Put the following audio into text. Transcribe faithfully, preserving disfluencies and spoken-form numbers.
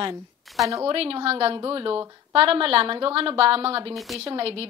Panoorin nyo hanggang dulo para malaman kung ano ba ang mga benepisyong naibibigay.